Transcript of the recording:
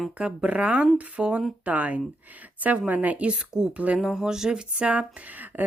Брандфонтайн. Це в мене із купленого живця.